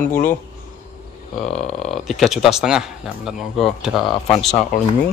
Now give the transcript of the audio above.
3,5 juta. Yang minat monggo. Ada Avanza All New.